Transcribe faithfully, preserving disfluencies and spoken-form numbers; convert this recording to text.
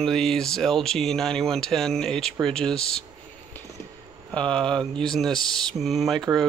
Of these L G ninety-one ten H bridges, uh, using this micro